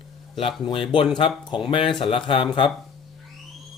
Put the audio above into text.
หลักหน่วยบนครับของแม่สารคามครับ